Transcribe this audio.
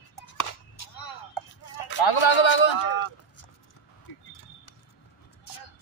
भागो भागो भागो।